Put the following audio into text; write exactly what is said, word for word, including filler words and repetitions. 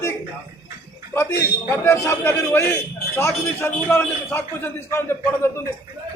ప్రతి కడ్డేర్ షాప్ దగ్గర పోయి చాకు తీసి చూడాలని చెప్పి, చాకు పొజిషన్ తీసుకోవాలని చెప్పుకోవడం జరుగుతుంది.